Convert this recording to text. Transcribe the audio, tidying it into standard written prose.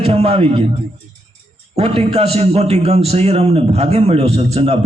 આવી ગયા. કોટી કાશી કોટી ગંગ સૈયર અમને ભાગે મળ્યો સત્સંગ. આ.